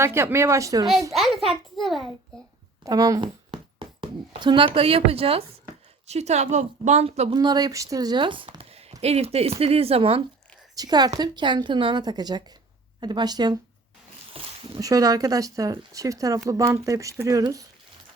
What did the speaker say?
Tırnak yapmaya başlıyoruz. Evet anne tatlı verdi. Tamam. Tırnakları yapacağız. Çift taraflı bantla bunlara yapıştıracağız. Elif de istediği zaman çıkartıp kendi tırnağına takacak. Hadi başlayalım. Şöyle arkadaşlar, çift taraflı bantla yapıştırıyoruz.